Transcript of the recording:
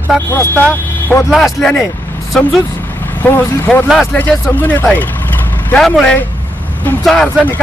रस्ता खोदला असल्याने खोदला असल्याचे समजून येत आहे. त्यामुळे तुमचा अर्ज निकाल.